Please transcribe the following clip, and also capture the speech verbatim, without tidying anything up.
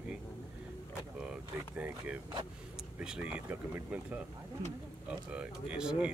अब देखते हैं कि पिछले ईद का कमिटमेंट था, अब इस ईद।